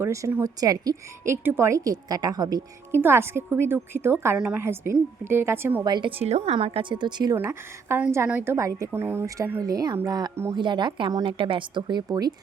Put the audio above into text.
Decoration হচ্ছে আর কি, একটু পরেই কেক কাটা হবে। কিন্তু আজকে খুবই দুঃখিত, কারণ আমার হাজবেন্ডের কাছে মোবাইলটা ছিল, আমার কাছে তো ছিল না। কারণ জানোই তো বাড়িতে কোনো অনুষ্ঠান হলে আমরা মহিলারা কেমন একটা ব্যস্ত হয়ে পড়ি।